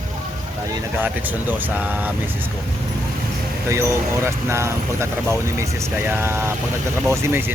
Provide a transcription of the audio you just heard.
Tayo naghahatid sundo sa misis ko. Ito yung oras ng pagtatrabaho ni Mrs. Kaya pag nagtatrabaho si Mrs.